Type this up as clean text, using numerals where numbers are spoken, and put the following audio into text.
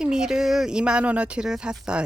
미를 2만원어치를 샀어요.